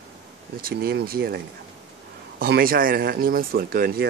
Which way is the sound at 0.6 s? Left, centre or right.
Right.